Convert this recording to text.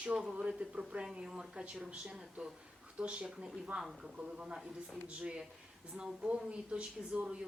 Якщо говорити про премію Марка Черемшини, то хто ж як не Іванка, коли вона і досліджує з наукової точки зору.